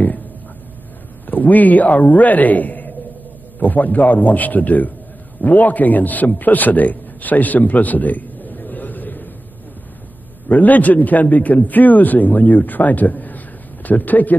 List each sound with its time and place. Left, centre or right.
1.2 s a man's voice: left
10.5 s a man's voice: left